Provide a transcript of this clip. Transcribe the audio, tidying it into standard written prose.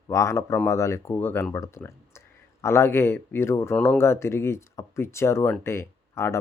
వాహన ప్రమాదాలు ఎక్కువగా కనబడుతున్నాయి. అలాగే వీరు రుణంగా తిరిగి అప్పు ఇచ్చారు అంటే ఆ.